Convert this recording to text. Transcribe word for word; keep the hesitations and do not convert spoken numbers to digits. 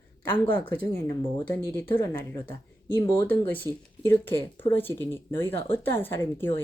땅과 그 중에 있는 모든 일이 드러나리로다. 이 모든 것이 이렇게 풀어지리니 너희가 어떠한 사람이 되어야.